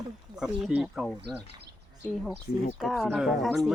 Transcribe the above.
กับ49เด้อ 46 49นะคะ มัน